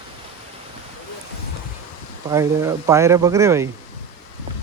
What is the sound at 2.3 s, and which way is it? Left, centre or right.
Speech, centre.